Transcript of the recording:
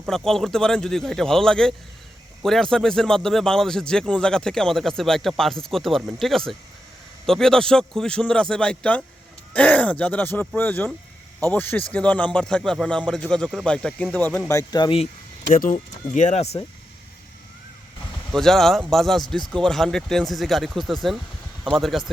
আপনারা কল করতে পারেন যদি গাড়িটা ভালো লাগে। কোরিয়ার সার্ভিসের মাধ্যমে বাংলাদেশের যে কোনো জায়গা থেকে আমাদের কাছে বাইকটা পারচেস করতে পারবেন, ঠিক আছে? তো প্রিয় দর্শক, খুবই সুন্দর আছে বাইকটা। যাদের আসলে প্রয়োজন অবশ্যই স্ক্রিনে দেওয়া নাম্বার থাকবে, আপনার নাম্বারে যোগাযোগ করে বাইকটা কিনতে পারবেন। বাইকটা আমি যেহেতু গিয়ার আছে, তো যারা বাজাজ ডিসকভার 110 সিসি গাড়ি খুঁজতেছেন আমাদের কাছ থেকে।